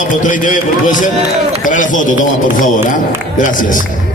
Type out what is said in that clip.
Por 30 TV, ¿puede ser? Para la foto, Tomás, por favor, ¿ah? Gracias.